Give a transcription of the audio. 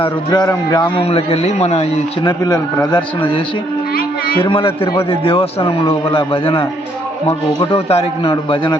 రుద్రారం గ్రామంలోకి వెళ్ళి మన ఈ చిన్నపిల్లలు ప్రదర్శన చేసి తిరుమల తిరుపతి దేవస్థానం లోపల భజన మాకు 1వ తారీఖు నాడు భజన.